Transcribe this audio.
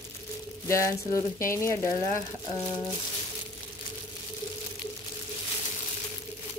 Dan seluruhnya ini adalah.